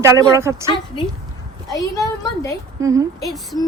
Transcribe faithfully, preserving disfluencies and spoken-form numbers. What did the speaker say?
ডালে বড়া খাচ্ছি। Actually, uh, you know Monday? Hmm hmm. It's.